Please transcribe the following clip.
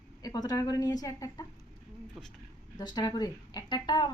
এ কত টাকা করে নিয়েছে একটা একটা? 10 টাকা। 10 টাকা করে একটা একটা।